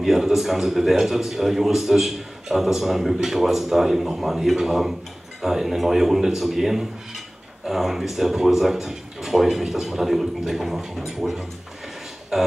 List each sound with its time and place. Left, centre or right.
0.0 s speech: centre